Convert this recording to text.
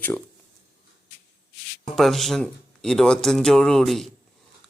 Pension 25ഓടുകൂടി.